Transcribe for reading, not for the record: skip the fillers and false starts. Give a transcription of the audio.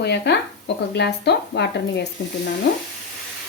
పోయాక ఒక గ్లాస్తో వాటర్ని వేసుకుంటున్నాను.